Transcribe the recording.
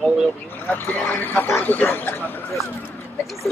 All the way over here. Have Danny and a couple of kids.